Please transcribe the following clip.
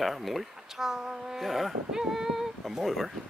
Ja, mooi. Ja, maar mooi hoor.